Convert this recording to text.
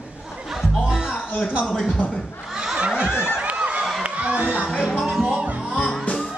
อ๋อเออชอบลงไปก่อน เอาทีหลังให้พ่อพี่พงษ์อ๋อ